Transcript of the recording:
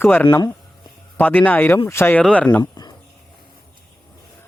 വരണം, 10,000 ഷെയർ വരണം.